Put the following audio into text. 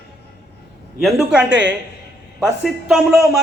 ఎందుకంటే పసిత్వంలో.